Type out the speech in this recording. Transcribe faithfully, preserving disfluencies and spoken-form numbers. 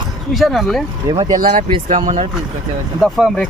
చూశారు. ఏమో తెల్లనా పిలుచుకురమ్మన్నారు, పిలుచుకొచ్చారు. దఫా.